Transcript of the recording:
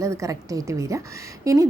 അത് കറക്റ്റായിട്ട് വരിക. ഇനി.